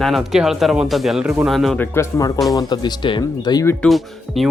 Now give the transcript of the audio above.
ನಾನು ಅದಕ್ಕೆ ಹೇಳ್ತಾ ಇರುವಂಥದ್ದು, ಎಲ್ರಿಗೂ ನಾನು ರಿಕ್ವೆಸ್ಟ್ ಮಾಡ್ಕೊಳ್ಳುವಂಥದ್ದು ಇಷ್ಟೇ, ದಯವಿಟ್ಟು ನೀವು.